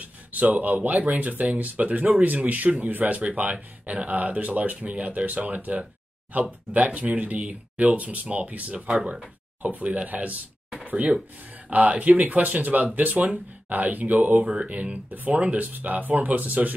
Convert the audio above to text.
So a wide range of things, but there's no reason we shouldn't use Raspberry Pi, and there's a large community out there, so I wanted to help that community build some small pieces of hardware. Hopefully that has for you. If you have any questions about this one, you can go over in the forum. There's forum posts associated.